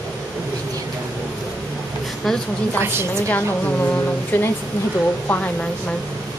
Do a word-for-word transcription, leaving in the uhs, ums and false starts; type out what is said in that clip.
然后就重新加起嘛，又这样弄弄弄弄弄，我觉得那那朵花还蛮蛮。